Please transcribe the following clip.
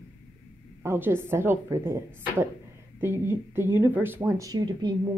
I'll just settle for this. But the universe wants you to be